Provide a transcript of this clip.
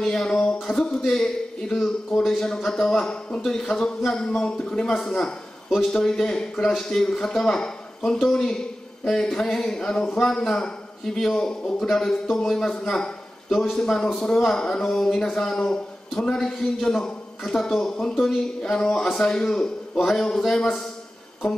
家族でいる高齢者の方は本当に家族が見守ってくれますが、お一人で暮らしている方は本当に大変不安な日々を送られると思いますが、どうしてもそれは皆さん隣近所の方と本当に朝夕おはようございます。こん